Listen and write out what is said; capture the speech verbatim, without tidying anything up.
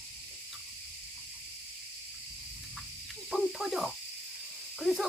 펑 터져. 그래서.